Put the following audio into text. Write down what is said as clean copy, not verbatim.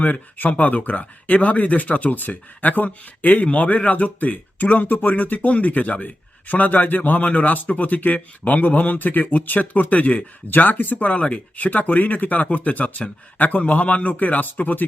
সম্পাদকরা। এভাবেই দেশটা চলছে। এখন এই মবের রাজত্বে চূড়ান্ত পরিণতি কোন দিকে যাবে? শোনা যায় যে মহামান্য রাষ্ট্রপতিকে বঙ্গভবন থেকে উচ্ছেদ করতে যে যা কিছু করা লাগে সেটা করেই নাকি তারা করতে চাচ্ছেন। এখন মহামান্যকে রাষ্ট্রপতি